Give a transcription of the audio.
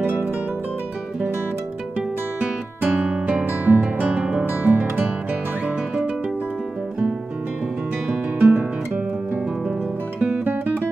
(no speech)